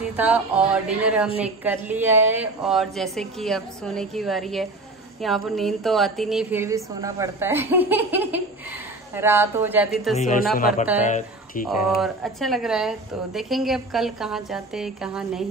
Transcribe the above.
था और डिनर हमने कर लिया है। और जैसे कि अब सोने की बारी है, यहाँ पर नींद तो आती नहीं, फिर भी सोना पड़ता है। रात हो जाती तो सोना पड़ता है। ठीक है। और अच्छा लग रहा है, तो देखेंगे अब कल कहाँ जाते हैं कहाँ नहीं।